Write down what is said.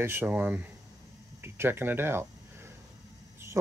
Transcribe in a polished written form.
So I'm checking it out. So